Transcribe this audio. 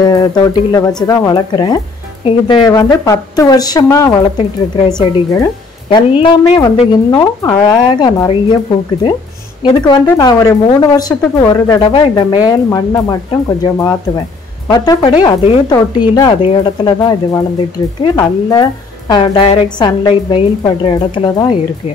தொட்டியில் வச்சு தான் வளர்க்குறேன். இது வந்து 10 வருஷமாக வளர்த்துக்கிட்டு இருக்கிற செடிகள் எல்லாமே வந்து இன்னும் அழகாக நிறைய பூக்குது. இதுக்கு வந்து நான் ஒரு 3 வருஷத்துக்கு ஒரு தடவை இந்த மேல் மண்ணை மட்டும் கொஞ்சம் மாற்றுவேன். மற்றபடி அதே தொட்டியில் அதே இடத்துல தான் இது வளர்ந்துட்டுருக்கு. நல்ல டைரக்ட் சன்லைட் வெயில் படுற இடத்துல தான் இருக்குது.